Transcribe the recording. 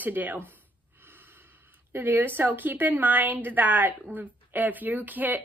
To do. So keep in mind that if you